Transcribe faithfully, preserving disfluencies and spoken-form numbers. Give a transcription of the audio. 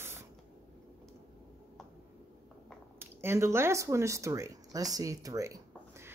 And the last one is three. Let's see, three.